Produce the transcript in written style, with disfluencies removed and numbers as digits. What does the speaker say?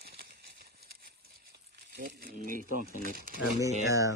มีสองชนิด มี